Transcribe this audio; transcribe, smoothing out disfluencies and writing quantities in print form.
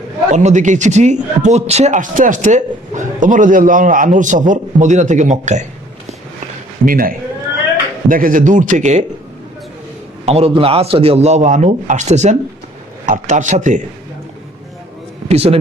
অন্যদিকে এই চিঠি পৌঁছছে আস্তে আস্তে ওমর রাদিয়াল্লাহু আনহুর সফর মদিনা থেকে মক্কায়, মিনায়। দেখে যে দূর থেকে আমর ইবনুল আস রাদিয়াল্লাহু আনহু আসতেছেন, আর তার সাথে পিছনে।